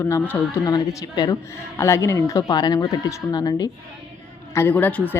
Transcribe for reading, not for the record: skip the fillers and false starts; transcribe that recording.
చదువుతున్నాము అనేది చెప్పారు. అలాగే నేను ఇంట్లో పారాయణం కూడా పెట్టించుకున్నానండి. అది కూడా చూసారు.